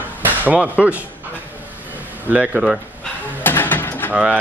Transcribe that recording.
Come on, push. Lekker hoor. Alright.